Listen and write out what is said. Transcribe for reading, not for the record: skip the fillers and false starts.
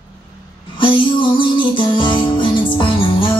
Well, you only need the light when it's burning low.